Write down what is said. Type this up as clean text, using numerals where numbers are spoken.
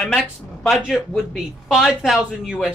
My max budget would be 5,000 US.